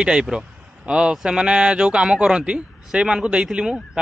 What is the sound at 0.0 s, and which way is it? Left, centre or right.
Speech, centre.